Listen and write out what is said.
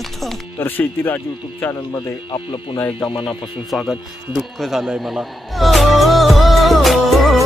तर शेतीराज यूट्यूब चॅनलमध्ये आपलं पुन्हा एकदा मनापासून स्वागत. दुःख झालं आहे मला.